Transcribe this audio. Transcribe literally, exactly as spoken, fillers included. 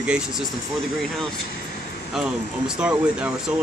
Irrigation system for the greenhouse. Um, I'm gonna start with our solar.